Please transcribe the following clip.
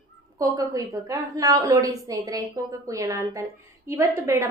ಕೋಕ ಕುಯ್ಬೇಕಾ ನಾವು? ನೋಡಿ ಸ್ನೇಹಿತರೆ, ಕೋಕ ಕುಯ್ಯೋಣ ಅಂತಾನೆ. ಇವತ್ತು ಬೇಡ.